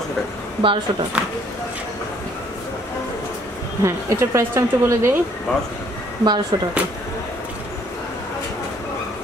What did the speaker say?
1200 টাকা। হ্যাঁ, এটার প্রাইসটা আমি একটু বলে দিই, 1200 টাকা।